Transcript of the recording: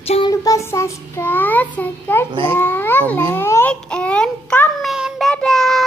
Jangan lupa subscribe, Like, ya, comment. Like and comment. Dadah.